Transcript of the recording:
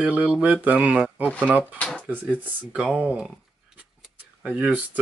A little bit and open up because it's gone. I used